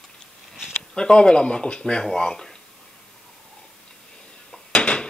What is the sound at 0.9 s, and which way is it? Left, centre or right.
Speech, left.